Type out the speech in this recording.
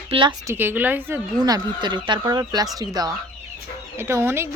Plastic, এগুলো হচ্ছে গুনা ভিতরে, তারপর আবার প্লাস্টিক দেওয়া। এটা অনেক।